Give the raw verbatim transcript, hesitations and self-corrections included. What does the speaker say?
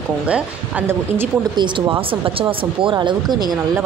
அந்த இஞ்சி பூண்டு பேஸ்ட் வாசம் பச்சை வாசம் போகிற அளவுக்கு நீங்கள் நல்லா.